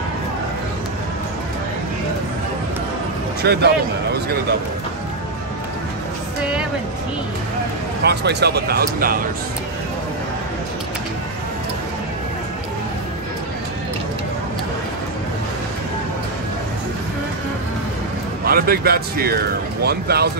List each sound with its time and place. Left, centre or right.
3.4 s speech: right
8.0 s speech: right
18.4 s speech: right